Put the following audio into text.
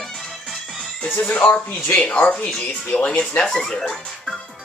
This is an RPG, and RPGs healing is necessary.